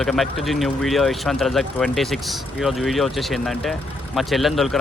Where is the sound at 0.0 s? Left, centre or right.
Centre.